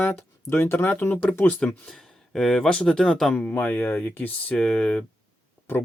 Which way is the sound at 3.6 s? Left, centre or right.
Left.